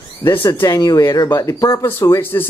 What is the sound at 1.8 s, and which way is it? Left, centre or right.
Speech, left.